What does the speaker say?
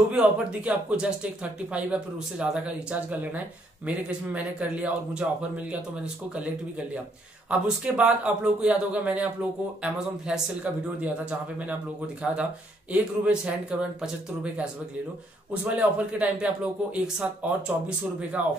जो भी ऑफर दिखे आपको जस्ट एक 35 या फिर उससे ज्यादा का रिचार्ज कर लेना है। मेरे केस में मैंने कर लिया और मुझे ऑफर मिल गया तो मैंने इसको कलेक्ट भी कर लिया। अब उसके बाद आप लोगों को याद होगा मैंने आप लोगों को Amazon flash sale का वीडियो दिया था, जहां पे मैंने आप लोगों को दिखाया था 1 रुपए सेंड करो एंड 75 रुपए कैशबैक ले लो। उस वाले ऑफर के टाइम पे आप लोगों को एक साथ और 2400 रुपए का ऑफर।